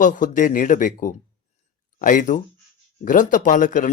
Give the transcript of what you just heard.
ಹುದ್ದೆ ನೀಡಬೇಕು. 5. ಗ್ರಂಥಪಾಲಕರನ್ನು.